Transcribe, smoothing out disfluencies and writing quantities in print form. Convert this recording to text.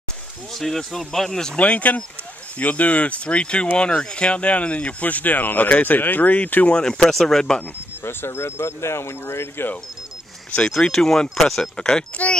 You see this little button that's blinking? You'll do 3, 2, 1 or countdown, and then you push down on that. Okay, say 3, 2, 1, and press the red button. Press that red button down when you're ready to go. Say 3, 2, 1, press it, okay? 3.